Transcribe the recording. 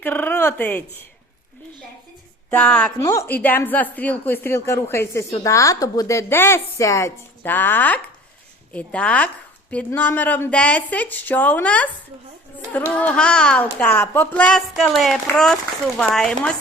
Крутить. Так, ну йдемо за стрілкою. Стрілка рухається сюди, то буде 10. Так. І так, під номером 10, що у нас? Стругалка. Поплескали, просуваємось.